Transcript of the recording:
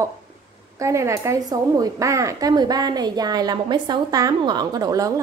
Cây này là cây số 13. Cây 13 này dài là 1m68, ngọn có độ lớn là.